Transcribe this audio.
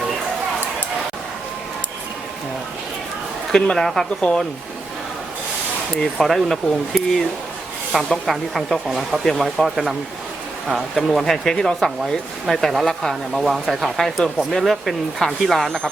ขึ้นมาแล้วครับทุกคน นี่พอได้อุณหภูมิที่ ตามต้องการที่ทางเจ้าของร้านเขาเตรียมไว้ก็จะนำ จำนวนแพนเค้กที่เราสั่งไว้ในแต่ละราคาเนี่ยมาวางใส่ถาดให้ส่วนผมเนี่ยเลือกเป็นทานที่ร้านนะครับ